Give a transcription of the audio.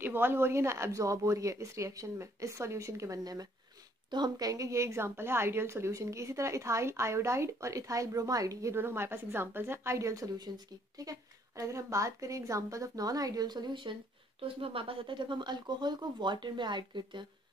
Evolve हो रही है ना एब्जॉर्ब हो रही है इस रिएक्शन में, इस सॉल्यूशन के बनने में। तो हम कहेंगे ये एग्जांपल है आइडियल सॉल्यूशन की। इसी तरह इथाइल आयोडाइड और इथाइल ब्रोमाइड, ये दोनों हमारे पास एग्जांपल्स हैं आइडियल सॉल्यूशंस की, ठीक है। और अगर हम बात करें example of non ideal solution, तो उसमें हमारे पास आता है जब हम अल्कोहल को वाटर में ऐड करते हैं।